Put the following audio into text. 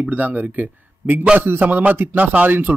இப்படிதாங்க இருக்கு. Big pass இது சம்மந்தமா திட்டினா சாரின்னு சொல்றாரு.